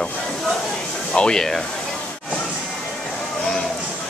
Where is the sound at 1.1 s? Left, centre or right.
Left.